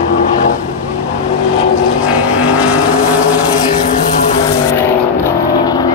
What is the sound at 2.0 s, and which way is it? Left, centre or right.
Vehicle, centre.